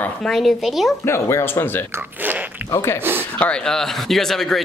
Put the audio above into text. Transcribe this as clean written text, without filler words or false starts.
My new video? No, Warehouse Wednesday. Okay. All right. You guys have a great